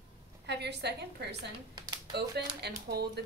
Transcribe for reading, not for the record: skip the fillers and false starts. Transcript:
Have your second person open and hold the